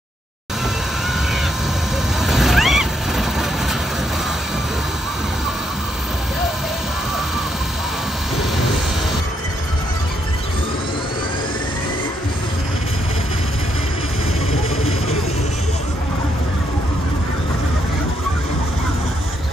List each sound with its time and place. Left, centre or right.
2.1 s vehicle: centre
14.5 s vehicle: left